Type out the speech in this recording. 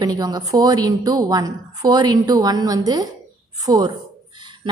பண்ணிக்கோங்க. 4 into 1, 4 into 1 வந்து 4.